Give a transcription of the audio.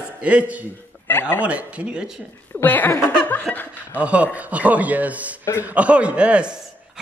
It's itchy. Like, I want it. Can you itch it? Where? Oh, oh yes. Oh yes.